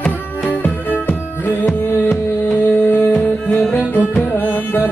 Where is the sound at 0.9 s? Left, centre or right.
Left.